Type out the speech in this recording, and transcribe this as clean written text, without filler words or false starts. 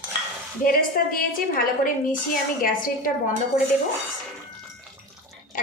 ভেরেস্তা দিয়েছি, ভালো করে মিশিয়ে আমি গ্যাস রেটটা বন্ধ করে দেব।